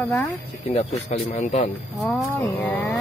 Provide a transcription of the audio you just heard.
Bang? Scindapsus Kalimantan. Oh iya.